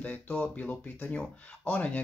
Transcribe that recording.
Da je to bilo u pitanju onaj.